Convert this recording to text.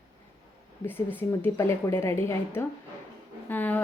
ಬಿಸಿ ಬಿಸಿ ಮುದ್ದೆ ಪಲ್ಯ ಕೂಡ ರೆಡಿ ಆಯಿತು.